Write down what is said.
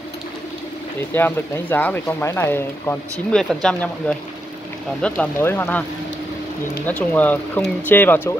Thì tem được đánh giá về con máy này còn 90% nha mọi người. Còn rất là mới hoàn ha. Nhìn nói chung là không chê vào chỗ.